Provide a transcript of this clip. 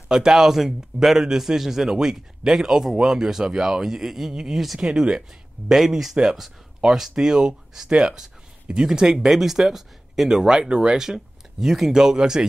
1,000 better decisions in a week. That can overwhelm yourself, y'all. And you just can't do that. Baby steps are still steps. If you can take baby steps in the right direction, you can go, like I said,